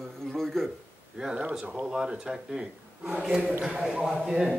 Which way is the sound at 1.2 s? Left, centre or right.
Centre.